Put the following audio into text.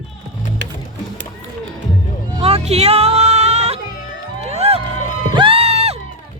아, 귀여워.